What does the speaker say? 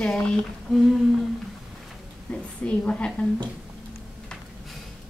Day. Let's see what happens.